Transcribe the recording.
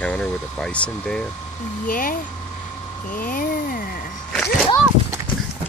Encounter with a bison, Dan? Yeah. Yeah. Oh!